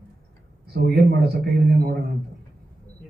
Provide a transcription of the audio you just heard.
So ಏನು ಮಾಡೋ sir, ಕೈಲಿದೆ ನೋಡೋಣ ಅಂತ.